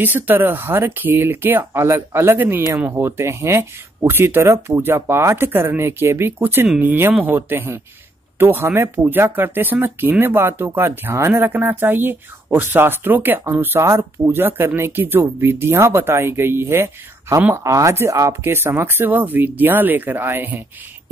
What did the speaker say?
जिस तरह हर खेल के अलग अलग नियम होते हैं, उसी तरह पूजा पाठ करने के भी कुछ नियम होते हैं। तो हमें पूजा करते समय किन बातों का ध्यान रखना चाहिए और शास्त्रों के अनुसार पूजा करने की जो विधियां बताई गई है, हम आज आपके समक्ष वह विधियां लेकर आए हैं।